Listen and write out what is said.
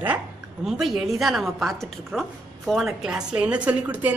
ரொம்ப எளிதாக நம்ம பார்த்துட்டு இருக்கிறோம். போன கிளாஸ்ல என்ன சொல்லி கொடுத்தேன்?